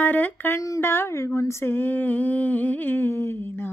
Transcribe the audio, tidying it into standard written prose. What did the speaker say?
கண்டாள் உன் சேனா.